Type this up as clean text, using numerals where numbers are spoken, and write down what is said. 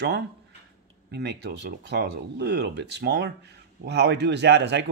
Strong. Let me make those little clouds a little bit smaller. Well, how I do is that is I go